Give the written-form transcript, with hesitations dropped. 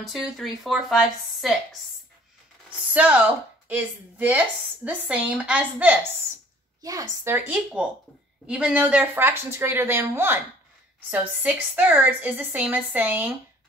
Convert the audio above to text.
2, 3, 4, 5, 6. So is this the same as this? Yes, they're equal, even though they're fractions greater than 1. So 6/3 is the same as saying